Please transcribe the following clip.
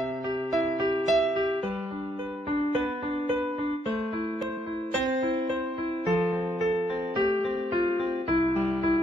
(no speech)